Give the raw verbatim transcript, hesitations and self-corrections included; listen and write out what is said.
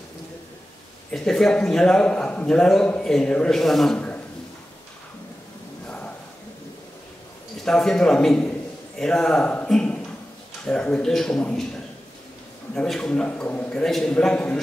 Este fue apuñalado, apuñalado en el barrio Salamanca. Estaba haciendo la mili, era de las Juventudes Comunistas. ¿No veis como, como quedáis en blanco? Que no.